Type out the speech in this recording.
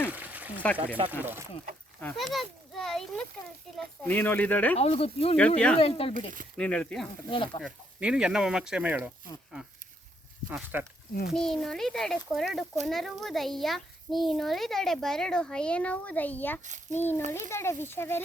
ಸಾಕು ಬಿಡಿ ಅಮ್ಮ. ಸರ್, ಅದು ಇನ್ನೂ ಕಲ್ತಿಲ್ಲ ಸರ್. ನೀನು ಒಲಿದಡೆ. ಅವಳು ಗೊತ್ತು, ಇವಳು ಹೇಳ್ತೀಯಾ? ಹೇಳ್ತಾಳೆ ಬಿಡಿ. ನೀನು ಹೇಳ್ತೀಯಾ? ಹೇಳಪ್ಪ. ಹೇಳು. ನೀನು ಎನ್ನ ಮಮಕ್ಷೇಮ ಹೇಳು. ಹಾಂ, ಸ್ಟಾರ್ಟ್. ನೀನೊಲಿದಡೆ ಕೊರಡು ಕೊನರುವುದಯ್ಯ, ನೀನೊಲಿದಡೆ ಬರಡು ಹಯನವುದಯ್ಯ, ನೀನೊಲಿದಡೆ ವಿಷವೆಲ್ಲ.